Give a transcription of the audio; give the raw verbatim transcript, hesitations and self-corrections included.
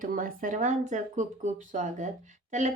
तुम्हा सर्वांचं खूप खूप स्वागत. चला.